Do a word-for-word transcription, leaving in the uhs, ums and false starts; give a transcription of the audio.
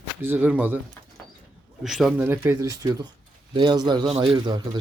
Bizi kırmadı. Kuşlarından epeydir istiyorduk. Beyazlardan ayırdı arkadaşlar.